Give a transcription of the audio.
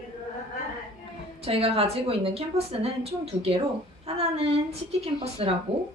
저희가 가지고 있는 캠퍼스는 총 두 개로 하나는 city 캠퍼스라고